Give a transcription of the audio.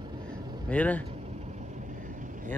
Miren.